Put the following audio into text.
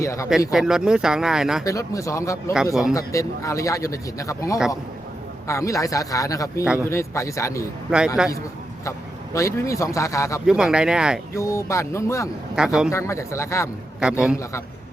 ครับ เป็นรถมือสองนายนะ เป็นรถมือสองครับรถมือสอง ครับผม กับเต็นท์อารยะยนตกิจนะครับของเขา ครับ ออกมีหลายสาขานะครับมี ครับ อยู่ในภาคอีสานนี่ ร้อย ครับร้อยเอ็ดมีสองสาขาครับ อยู่หม่องใดแน่อ้าย อยู่บ้านโนนเมือง ครับผม ทางมาจากสารคาม ครับผม แหละครับ